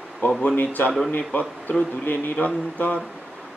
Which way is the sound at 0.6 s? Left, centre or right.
Left.